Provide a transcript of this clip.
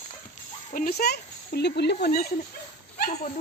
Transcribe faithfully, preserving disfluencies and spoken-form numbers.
പൊന്നൂസേ, പുല്ല് പുല്ല് പൊന്നൂസിന്. പൊന്നു.